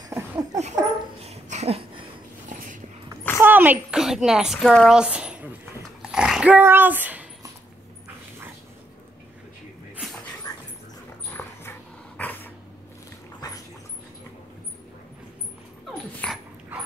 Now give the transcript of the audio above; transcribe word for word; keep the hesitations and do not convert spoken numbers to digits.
Oh my goodness, girls. Girls.